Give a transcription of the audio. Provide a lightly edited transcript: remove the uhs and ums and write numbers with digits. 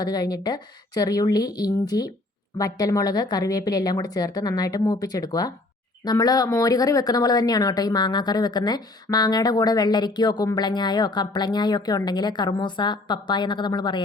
അത് കഴിഞ്ഞിട്ട് ചെറിയുള്ളി, ഇഞ്ചി, വറ്റൽമുളക്, കറിവേപ്പില എല്ലാം കൂടെ ചേർത്ത് നന്നായിട്ട് മൂപ്പിച്ചെടുക്കുക. നമ്മൾ മോരുകറി വെക്കുന്ന പോലെ തന്നെയാണ് കേട്ടോ ഈ മാങ്ങാക്കറി വെക്കുന്നത്. മാങ്ങയുടെ കൂടെ വെള്ളരിക്കയോ കുമ്പളങ്ങായോ കപ്പളങ്ങായോ ഒക്കെ ഉണ്ടെങ്കിൽ കറുമൂസ, പപ്പായ എന്നൊക്കെ നമ്മൾ.